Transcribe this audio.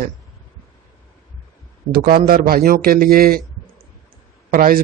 दुकानदार भाइयों के लिए प्राइस।